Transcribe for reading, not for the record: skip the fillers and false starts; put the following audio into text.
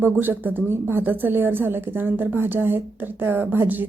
बघू शकता तुम्ही, भाताचं लेअर झालं की त्यानंतर भाज्या आहेत, तर त्या भाजी.